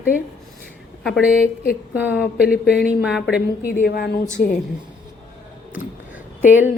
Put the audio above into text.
આપણે એક પેલી પેણીમાં આપણે મૂકી દેવાનું છે તેલ.